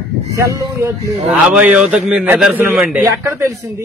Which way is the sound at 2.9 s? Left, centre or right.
Right.